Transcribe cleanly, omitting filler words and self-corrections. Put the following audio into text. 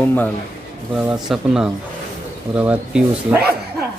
कोमल, ओकरा बाद सपना, ओकरा बाद पीयूष लड़का।